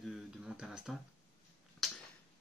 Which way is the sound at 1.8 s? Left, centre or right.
Centre.